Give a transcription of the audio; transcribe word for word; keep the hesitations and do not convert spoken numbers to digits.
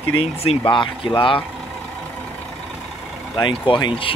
Que tem desembarque lá, lá em Correntina.